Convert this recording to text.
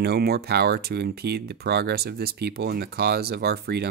No more power to impede the progress of this people in the cause of our freedom.